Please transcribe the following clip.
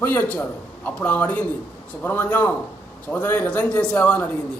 పోయి వచ్చాడు. అప్పుడు ఆమె అడిగింది, సుబ్రహ్మణ్యం చౌదరి రిజైన్ చేసావా అని అడిగింది.